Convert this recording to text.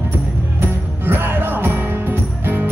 Right on.